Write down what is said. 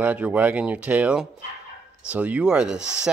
Glad you're wagging your tail. So you are the